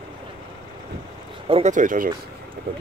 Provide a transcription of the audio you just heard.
Aruncați-o aici, jos.